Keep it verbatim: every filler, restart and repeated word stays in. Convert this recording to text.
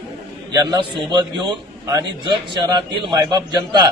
यांना सोबत घेऊन आणि जत शहरातील मायबाप जनता.